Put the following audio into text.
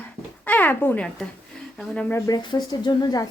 হ্যাঁ 7:45। এখন আমরা ব্রেকফাস্টের জন্য যাচ্ছি।